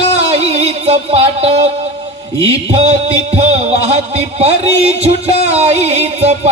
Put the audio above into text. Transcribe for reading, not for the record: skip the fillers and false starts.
आईच पाट, इथं तिथं वाहती परी छुटाईच.